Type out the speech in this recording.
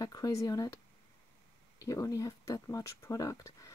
Like crazy on it. You only have that much product.